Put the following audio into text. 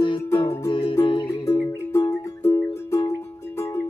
Tongere.